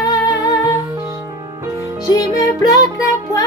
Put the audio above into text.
Je me bloque la.